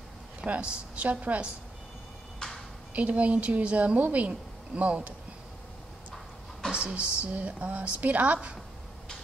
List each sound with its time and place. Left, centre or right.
0.4 s a woman's voice: right
2.9 s a woman's voice: right
6.7 s a woman's voice: centre